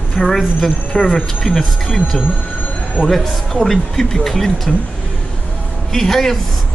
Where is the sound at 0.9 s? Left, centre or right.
Left.